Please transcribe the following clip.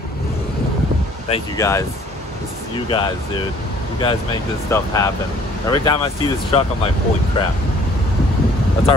Thank you guys. This is you guys, dude. You guys make this stuff happen. Every time I see this truck, I'm like, holy crap. That's our